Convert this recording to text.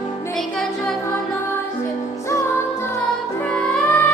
Make a joyful noise, song of praise.